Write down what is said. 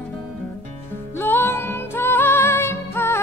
Long time.